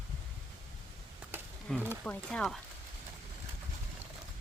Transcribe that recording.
นี่ป่อยเจ้า